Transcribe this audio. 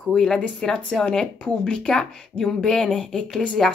Cui la destinazione è pubblica di un bene ecclesiastico.